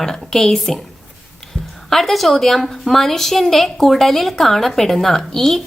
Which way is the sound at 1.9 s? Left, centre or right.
Centre.